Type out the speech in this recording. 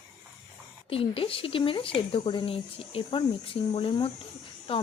3টে সিটি মেরে সেদ্ধ করে নিয়েছি। এরপর মিক্সিং বোলের মধ্যে।